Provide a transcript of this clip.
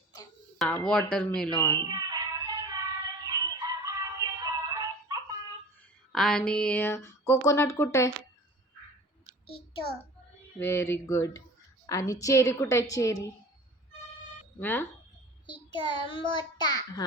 वॉटरमेलॉन. आणि कोकोनट कुठे आहे? इथं. Very good. आणि चेरी कुठे आहे? चेरी? हा. इथं मोठा. हा.